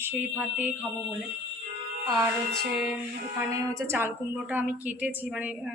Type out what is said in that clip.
সেই ভাত দিয়েই খাবো বলে। আর হচ্ছে এখানে হচ্ছে চাল কুমড়োটা আমি কেটেছি, মানে।